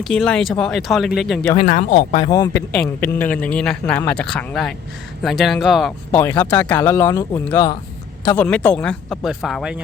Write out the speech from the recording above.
มื่อกี้ไล่เฉพาะไอ้ท่อเล็กๆอย่างเดียวให้น้ำออกไปเพราะมันเป็นแอ่งเป็นเนินอย่างนี้นะน้ำอาจจะขังได้ หลังจากนั้นก็ปล่อยครับถ้าอากาศร้อนๆอุ่นๆก็ถ้าฝนไม่ตกนะก็เปิดฝาไว้เงี้ย